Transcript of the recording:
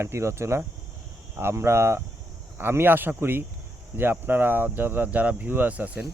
গানটি রচনা। আমি আশা করি যে আপনারা যারা যারা ভিউয়ার্স আছেন।